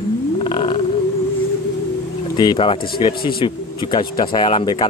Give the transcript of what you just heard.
Nah, di bawah deskripsi juga sudah saya lampirkan.